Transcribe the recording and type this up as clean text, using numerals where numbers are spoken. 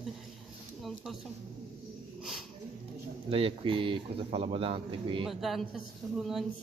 Non posso. Lei è qui, cosa fa la badante qui? Badante, sono.